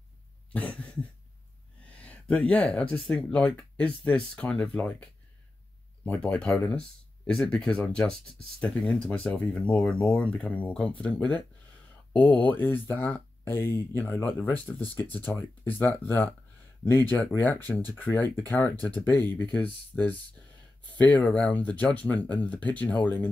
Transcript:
But yeah, I just think, like, is this kind of like my bipolarness? Is it because I'm just stepping into myself even more and more and becoming more confident with it? Or is that a, you know, like the rest of the schizotype, is that that knee-jerk reaction to create the character to be because there's fear around the judgment and the pigeonholing?